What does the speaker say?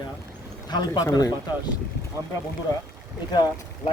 থাল পাতার বাতাস। আমরা বন্ধুরা এটা।